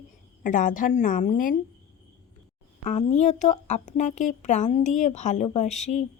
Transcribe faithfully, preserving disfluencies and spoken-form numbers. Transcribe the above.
রাধার নাম নেন। আমিও তো আপনাকে প্রাণ দিয়ে ভালোবাসি।